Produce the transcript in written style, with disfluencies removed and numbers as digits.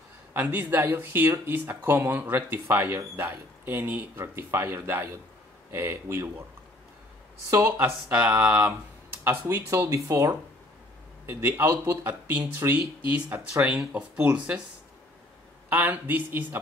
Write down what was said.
And this diode here is a common rectifier diode. Any rectifier diode will work. So as we told before, the output at pin 3 is a train of pulses, and this is a